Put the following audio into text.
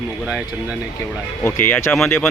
मोगरा आहे, चंदन आहे, केवडा आहे. ओके, याच्यामध्ये पण.